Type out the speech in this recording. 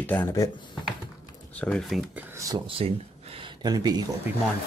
Down a bit so everything slots in. The only bit you've got to be mindful